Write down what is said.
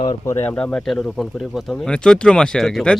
দেওয়ার পরে আমরা মেটেল রোপণ করি প্রথমে, মানে চৈত্র মাসে আর কি, তাই?